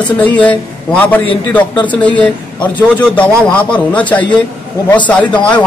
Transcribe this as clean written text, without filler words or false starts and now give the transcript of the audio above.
नहीं है, वहाँ पर ENT doctors नहीं है और जो जो दवा वहाँ पर होना चाहिए वो बहुत सारी दवाएं।